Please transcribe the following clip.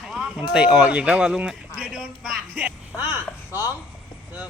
มันเตะออกอีกแล้วว่ะลุงเนี่ย เดี๋ยวโดนปากเนี่ย 5-2เสิร์ฟ